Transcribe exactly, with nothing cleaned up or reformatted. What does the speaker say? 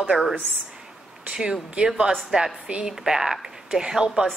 Others to give us that feedback, to help us.